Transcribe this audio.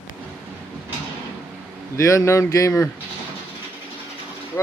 The Unknown Gamer.